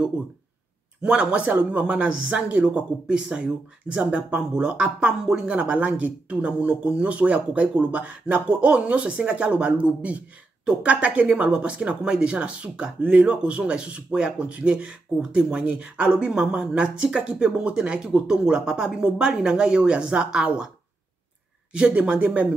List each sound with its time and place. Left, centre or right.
1.0 s speech: centre
21.7 s speech: centre